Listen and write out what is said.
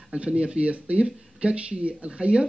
الفنية في سطيف، كاكشي الخير.